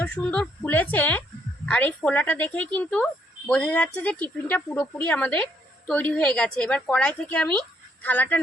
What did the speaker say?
সুন্দর ফুলেছে, আর এই ফোলাটা দেখেই কিন্তু বোঝা যাচ্ছে যে টিফিনটা পুরোপুরি আমাদের তৈরি হয়ে গেছে। এবার কড়াই থেকে আমি থালাটা।